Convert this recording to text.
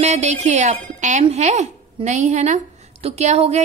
में देखिए आप एम है नहीं है ना, तो क्या हो गया?